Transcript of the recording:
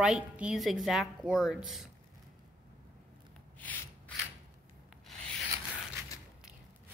Write these exact words.